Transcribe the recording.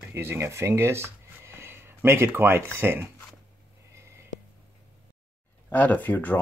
Using your fingers, make it quite thin. Add a few drops.